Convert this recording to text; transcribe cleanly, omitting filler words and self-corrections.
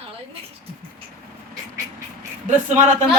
Dress മാറാത്ത.